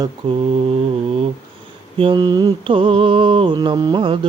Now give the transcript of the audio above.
ఎంతో నమ్మద.